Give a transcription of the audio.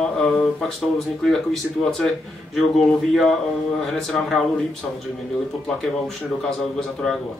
Pak z toho vznikly takové situace, že jo, gólový a hned se nám hrálo líp samozřejmě, byli pod tlakem a už nedokázali vůbec na to reagovat.